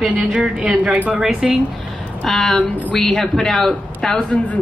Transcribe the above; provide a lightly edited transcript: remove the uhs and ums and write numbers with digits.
Been injured in drag boat racing. We have put out thousands and